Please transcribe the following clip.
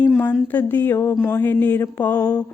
منت دیو موہ نربھؤ۔